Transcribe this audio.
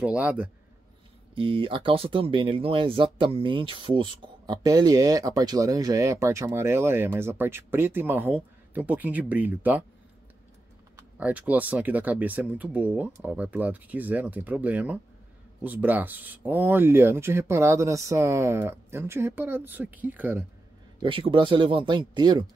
Controlada. E a calça também, né? Ele não é exatamente fosco. A pele é, a parte laranja é, a parte amarela é, mas a parte preta e marrom tem um pouquinho de brilho, tá? A articulação aqui da cabeça é muito boa, ó, vai pro lado que quiser, não tem problema. Os braços, olha, não tinha reparado nessa... Eu não tinha reparado isso aqui, cara. Eu achei que o braço ia levantar inteiro.